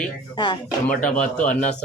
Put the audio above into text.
Tomato ಬಾತು, ಅನ್ನ.